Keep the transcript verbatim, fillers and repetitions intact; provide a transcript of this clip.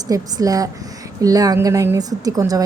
ஸ்டெப்ஸில் இல்லை அங்கே நான் இங்கே சுற்றி கொஞ்சம்.